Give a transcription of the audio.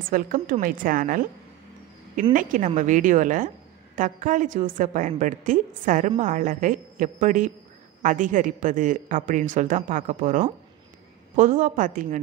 Welcome to my channel. இன்றைக்கி நம்ம வீடியோவில் தக்காளி ஜூஸை பயன்படுத்தி சரும அழகை எப்படி அதிகரிப்பது அப்படின்னு சொல்லி தான் பார்க்க போகிறோம். பொதுவாக பார்த்திங்கன்னா